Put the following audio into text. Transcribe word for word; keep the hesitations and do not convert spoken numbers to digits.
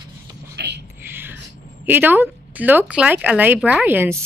You don't look like a librarian.